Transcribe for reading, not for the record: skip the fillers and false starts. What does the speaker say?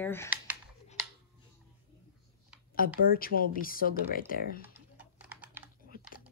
A birch one will be so good right there.